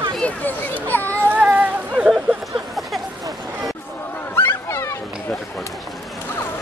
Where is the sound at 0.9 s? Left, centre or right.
Left.